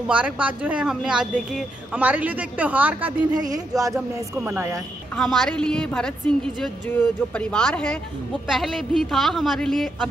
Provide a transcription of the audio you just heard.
मुबारकबाद जो है हमने आज देखी, हमारे लिए तो एक त्यौहार का दिन है ये जो आज हमने इसको मनाया है। हमारे लिए भरत सिंह की जो परिवार है वो पहले भी था हमारे लिए,